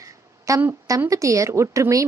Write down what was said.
தம்பதியர் ஒற்றுமை.